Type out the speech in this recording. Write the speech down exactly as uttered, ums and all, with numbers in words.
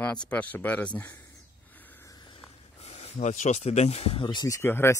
двадцять перше березня, двадцять шостий день російської агресії.